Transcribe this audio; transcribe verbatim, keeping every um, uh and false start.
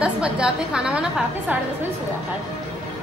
दस बज जाते हैं, खाना वाना खा के साढ़े दस बजे सो जाता है।